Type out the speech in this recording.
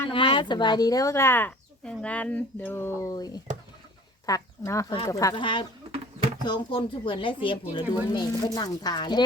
สบายดีเด้อพวกล่ะหนึ่งรันโดย ผักเนาะเพิ่นก็ผัก ไปหา สองคนสุเพิ่นและเสียผู้ละดวงแม่ก็ไปนั่งถ่าแล้ว